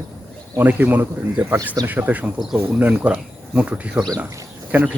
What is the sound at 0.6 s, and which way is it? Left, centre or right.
A man's voice, right.